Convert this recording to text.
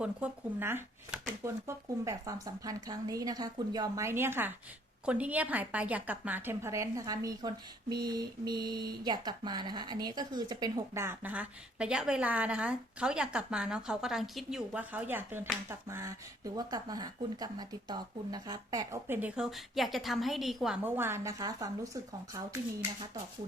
คนควบคุมนะ เป็นคนควบคุมแบบความสัมพันธ์ครั้งนี้นะคะ คุณยอมไหมเนี่ยค่ะ คนที่เงียบหายไปอยากกลับมา Temperance นะคะ มีคนมีอยากกลับมานะคะ อันนี้ก็คือจะเป็นหกดาบนะคะ ระยะเวลานะคะเขาอยากกลับมาเนาะเขากำลังคิดอยู่ว่าเขาอยากเดินทางกลับมา หรือว่ากลับมาหาคุณกลับมาติดต่อคุณนะคะ8 of Pentacle อยากจะทำให้ดีกว่าเมื่อวานนะคะ ความรู้สึกของเขาที่มีนะคะ ต่อคุณ